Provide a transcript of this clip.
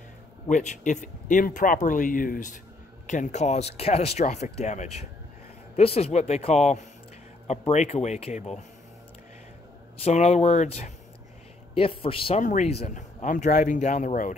which, if improperly used, can cause catastrophic damage. This is what they call a breakaway cable. So in other words, if for some reason I'm driving down the road